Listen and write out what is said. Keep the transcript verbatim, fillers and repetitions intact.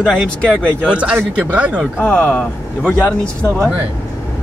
Naar Heemskerk, weet je wel. Wordt ze eigenlijk een keer bruin ook? Ah, je wordt jij er niet zo snel bruin? Nee.